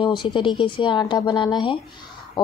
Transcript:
उसी तरीके से आटा बनाना है।